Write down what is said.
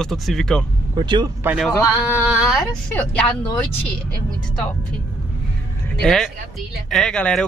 Gostou do Civicão? Curtiu? Painelzão? Claro, filho. E à noite é muito top. O negócio chega brilha. É, galera, eu